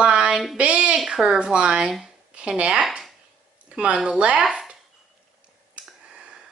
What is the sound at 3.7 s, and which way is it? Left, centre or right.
Speech, right.